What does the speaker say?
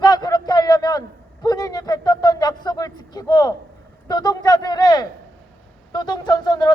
그렇게 하려면 본인이 뱉었던 약속을 지키고 노동자들을 노동전선으로.